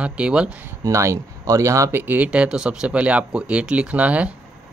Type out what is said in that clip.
केवल 9, और यहाँ पे 8 है तो सबसे पहले आपको 8 लिखना है।